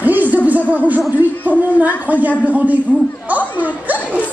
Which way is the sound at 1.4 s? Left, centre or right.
Right.